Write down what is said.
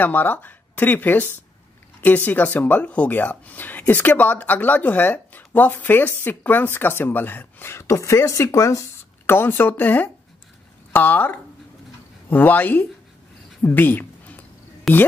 हमारा three phase AC का symbol हो गया। इसके बाद अगला जो है वह फेज सीक्वेंस का सिंबल है। तो फेज सीक्वेंस कौन से होते हैं? R Y B। ये।